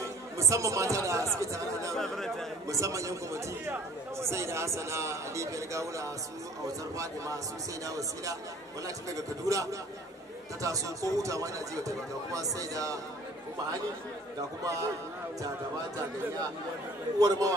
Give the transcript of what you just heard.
Musamman mata da suke tare da nan, musamman 'yan kwamiti, su sai da Hasana Alibiyar Gawuna, su Autar Fadima, su sai da Wasila, wallahi tun daga Kaduna ta taso ko huta ma ina ji wata, ga kuma sai da Kuma Hani, ga kuma jagaba jagayya uwar mawa.